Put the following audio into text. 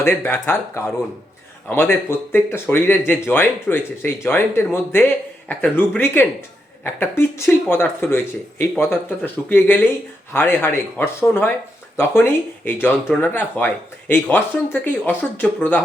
আমাদের ব্যথার কারণ। আমাদের প্রত্যেকটা শরীরের যে জয়েন্ট রয়েছে, সেই জয়েন্টের মধ্যে একটা লুব্রিকেন্ট, একটা পিচ্ছিল পদার্থ রয়েছে। এই পদার্থটা শুকিয়ে গেলেই হাড়ে হাড়ে ঘর্ষণ হয়, তখনই এই যন্ত্রণাটা হয়। এই ঘর্ষণ থেকেই অসহ্য প্রদাহ।